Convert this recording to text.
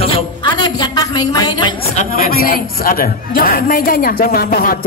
អត់ទេប្រយ័ត្នប៉ះក្មេងៗណា ស្អិតមែនស្អិត យកក្មេងៗចាញ់ ចឹងមកបោះអត់។